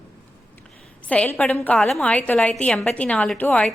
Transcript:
செயல்படும் காலம் 1984 டு.